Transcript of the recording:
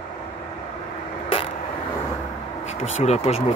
Je passe sur la page.